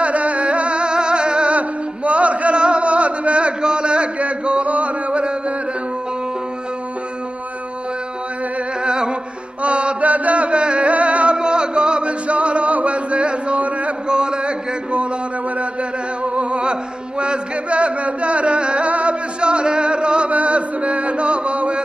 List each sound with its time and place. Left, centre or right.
0.0 s music: right
1.5 s chant: right
2.5 s chant: right
8.8 s music: right
9.6 s chant: right
10.9 s music: right
11.3 s music: right
14.0 s a sound: right
16.3 s music: right
19.4 s music: right
20.2 s chant: right